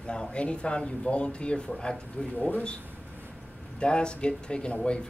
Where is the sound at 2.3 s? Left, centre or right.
Left.